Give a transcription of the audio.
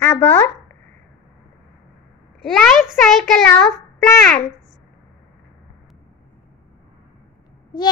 About life cycle of plants.